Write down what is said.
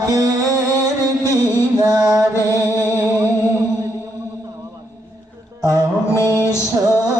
কিনারে আমি।